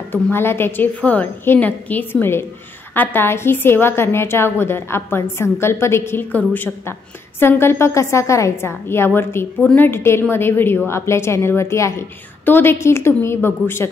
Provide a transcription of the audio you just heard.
तुम्हाला त्याचे फळ हे नक्कीच मिळेल. आता ही सेवा करण्याच्या अगोदर आपण संकल्प देखील करू शकता. संकल्प कसा करायचा यावरती पूर्ण डिटेलमध्ये व्हिडिओ आपल्या चॅनलवरती आहे, तो देखील तुम्ही बघू शकता.